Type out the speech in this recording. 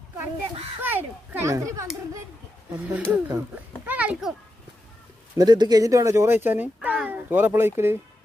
കുറച്ച് വരും. രാത്രി 12:30-ക്ക്. 12:30-ക്കാ? ഇപ്പൊ കളിക്കും. എന്നിട്ട് ഇത് കഴിഞ്ഞിട്ട് വേണ്ട ചോറ് കഴിച്ചാന്? ചോറ് എപ്പോഴാ കഴിക്കല്?